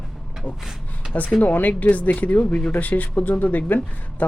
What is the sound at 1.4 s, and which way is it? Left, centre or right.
Speech, left.